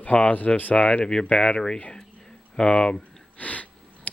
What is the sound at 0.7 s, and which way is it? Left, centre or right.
Speech, left.